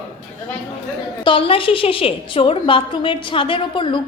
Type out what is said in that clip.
তল্লাশি শেষে চোর বাথরুমের ছাদের ওপর।